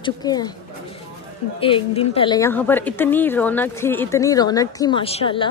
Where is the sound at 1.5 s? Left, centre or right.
Centre.